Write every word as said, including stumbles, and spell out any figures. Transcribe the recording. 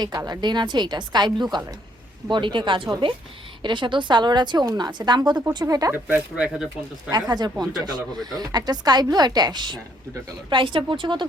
এই কালার। দেন আছে এইটা sky blue colour, বডিতে কাজ হবে। এটার সাথেও সালোয়ার আছে, ওড়না আছে। দাম কত পড়ছে ভাই এটা? এটা প্রাইস পুরো এক হাজার পঞ্চাশ টাকা। এক হাজার পঞ্চাশ। দুইটা কালার হবে এটা। একটা স্কাই ব্লু, একটা অ্যাশ। হ্যাঁ, দুইটা কালার। প্রাইসটা পড়ছে কত?